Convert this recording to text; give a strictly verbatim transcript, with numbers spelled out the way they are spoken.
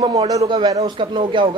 Order होगा ware house का अपना वो क्या होगा?